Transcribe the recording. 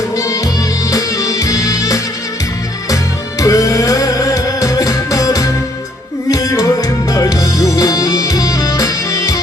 왜 나를 미워했나요?